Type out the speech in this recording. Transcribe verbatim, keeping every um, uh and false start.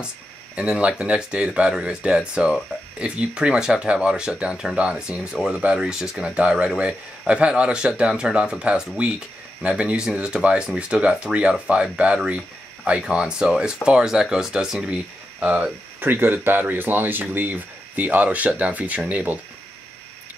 And then like the next day the battery was dead. So if you pretty much have to have auto shutdown turned on, it seems, or the battery's just gonna die right away. I've had auto shutdown turned on for the past week, and I've been using this device, and we've still got three out of five battery icons. So as far as that goes, it does seem to be uh, pretty good at battery as long as you leave the auto shutdown feature enabled.